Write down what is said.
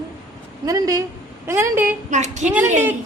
എങ്ങനുണ്ട്? എങ്ങനുണ്ട്? എങ്ങനുണ്ട്?